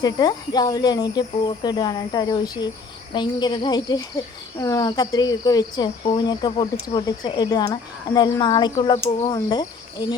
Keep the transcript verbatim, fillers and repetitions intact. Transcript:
വെച്ചിട്ട് രാവിലെ എണീറ്റ് പൂവൊക്കെ ഇടുകയാണ് കേട്ടോ. രോഷി ഭയങ്കരമായിട്ട് കത്രികയൊക്കെ വെച്ച് പൂവിനൊക്കെ പൊട്ടിച്ച് പൊട്ടിച്ച് ഇടുകയാണ്. എന്തായാലും നാളേക്കുള്ള പൂവുണ്ട് ഇനി.